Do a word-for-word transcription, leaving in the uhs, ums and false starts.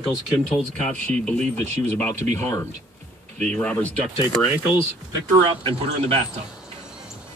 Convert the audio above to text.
Kim told the cops she believed that she was about to be harmed. The robbers duct taped her ankles, picked her up, and put her in the bathtub.